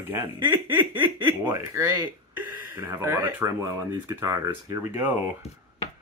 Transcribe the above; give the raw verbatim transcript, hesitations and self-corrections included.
Again. Boy. Great. Gonna have a lot of tremolo on these guitars. Here we go.